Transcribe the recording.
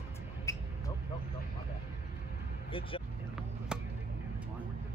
Nope, nope, nope, my bad. Good job.